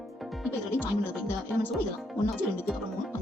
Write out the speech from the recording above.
இப்போ இதோட ஜாயின் பண்ணுறது, இந்த எலிமெண்ட்ஸோட இதெல்லாம் ஒன்றா வச்சு ரெண்டுக்கு, அப்புறம் மூணு.